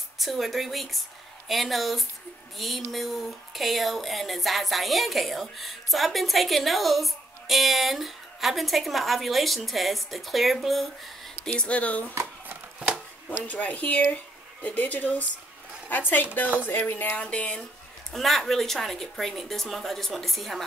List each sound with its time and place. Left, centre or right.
0.2 s speech: centre
11.5 s speech: left
12.7 s chopping: centre
13.5 s speech: left
17.2 s speech: centre
18.1 s speech: centre